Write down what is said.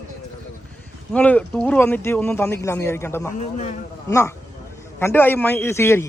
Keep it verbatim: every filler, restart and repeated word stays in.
നിങ്ങൾ ടൂർ വന്നിട്ട് ഒന്നും തന്നിക്കില്ല എന്ന് വിചാരിക്കണ്ട. എന്നാ എന്നാ രണ്ട് കൈ സ്വീകരിക്കും.